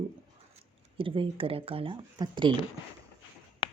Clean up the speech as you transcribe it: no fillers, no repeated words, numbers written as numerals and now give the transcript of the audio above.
21 రకాల పత్రిలు.